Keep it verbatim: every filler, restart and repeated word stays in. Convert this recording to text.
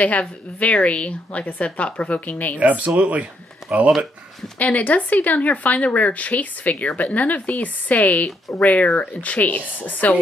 They have very, like I said, thought-provoking names. Absolutely. I love it. And it does say down here, find the rare chase figure, but none of these say rare chase. So.